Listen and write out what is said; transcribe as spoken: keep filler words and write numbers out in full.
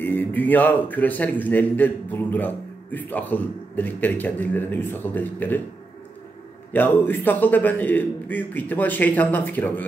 Dünya küresel gücünü elinde bulunduran üst akıl dedikleri, kendilerine üst akıl dedikleri. Ya o üst akıl da ben büyük bir ihtimal şeytandan fikir alıyorlar.